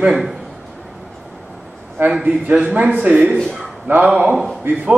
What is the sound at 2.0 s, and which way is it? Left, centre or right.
Speech, right.